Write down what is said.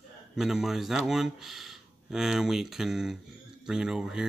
Minimize that one, and we can bring it over here.